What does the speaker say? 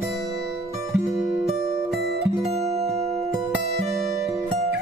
(no speech)